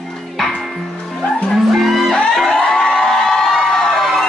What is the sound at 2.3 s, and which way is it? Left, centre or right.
Music, centre.